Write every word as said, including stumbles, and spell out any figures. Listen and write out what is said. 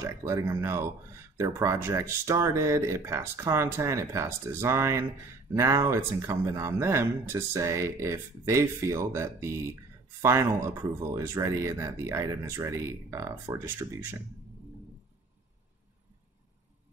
Letting them know their project started, it passed content, it passed design. Now it's incumbent on them to say if they feel that the final approval is ready and that the item is ready uh, for distribution.